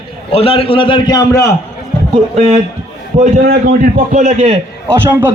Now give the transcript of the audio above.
ওনাদেরকে আমরা পরিচালনা কমিটির পক্ষ থেকে অসংখ্য।